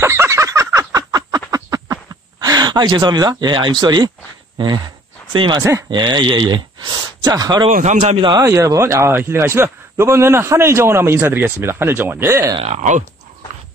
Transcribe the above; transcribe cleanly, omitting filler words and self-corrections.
아이, 죄송합니다. 예, I'm sorry. 예. すみません. 예. 자, 여러분, 감사합니다. 여러분. 아, 힐링하시고. 이번에는 하늘정원 한번 인사드리겠습니다. 하늘정원. 예. 아우.